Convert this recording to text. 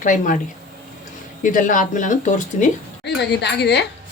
Try ಮಾಡಿ. ಇದೆಲ್ಲ ಆದಮೇಲೆ ನಾನು ತೋರಿಸ್ತೀನಿ. ಇವಾಗ ಇದಾಗಿದೆ.